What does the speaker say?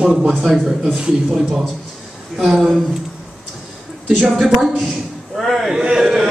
One of my favourite of the body parts. Did you have a good break? Hooray!